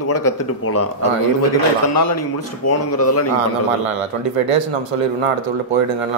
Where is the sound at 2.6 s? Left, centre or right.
Left.